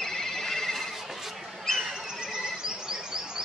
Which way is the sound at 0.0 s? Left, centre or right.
Centre.